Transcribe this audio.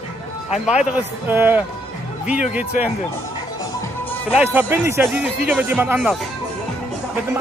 Ein weiteres Video geht zu Ende. Vielleicht verbinde ich ja dieses Video mit jemand anders. Mit einem